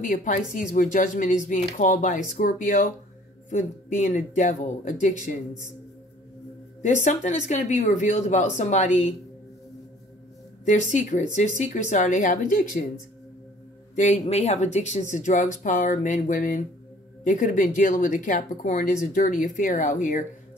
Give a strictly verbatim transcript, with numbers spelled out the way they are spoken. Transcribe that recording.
Be a Pisces where judgment is being called by a Scorpio for being a devil, addictions. There's something that's gonna be revealed about somebody, their secrets. Their secrets are they have addictions. They may have addictions to drugs, power, men, women. They could have been dealing with a Capricorn. There's a dirty affair out here.